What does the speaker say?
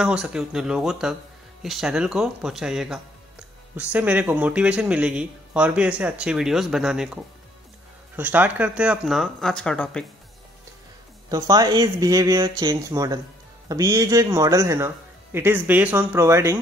हो सके उतने लोगों तक इस चैनल को पहुंचाइएगा, उससे मेरे को मोटिवेशन मिलेगी और भी ऐसे अच्छे वीडियोस बनाने को। तो स्टार्ट करते हैं अपना आज का टॉपिक, तो 5 A's behaviour change model. अभी ये जो एक मॉडल है ना, it is based on providing